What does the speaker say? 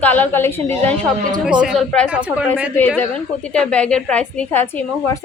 Colour, collection, design সবকিছু wholesale price, offer প্রাইসে পেয়ে যাবেন। প্রতিটা ব্যাগের প্রাইস লেখা আছে, ইমো।